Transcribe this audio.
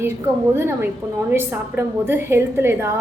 இருக்கும்போது நம்ம இப்போ நான்வெஜ் சாப்பிடும்போது ஹெல்த்தில் ஏதாவது.